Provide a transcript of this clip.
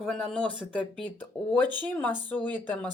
Ви наносите під очі, масуєте,